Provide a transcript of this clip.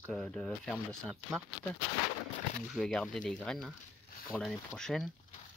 De ferme de Sainte-Marthe. Donc, je vais garder les graines, hein, pour l'année prochaine.